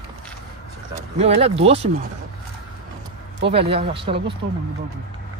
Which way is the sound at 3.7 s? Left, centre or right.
Centre.